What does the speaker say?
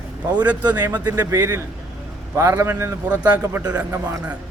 പൗരത്വ നിയമത്തിന്റെ പേരിൽ പാർലമെന്റിൽ നിന്ന് പുറത്താക്കപ്പെട്ട ഒരു അംഗമാണ്.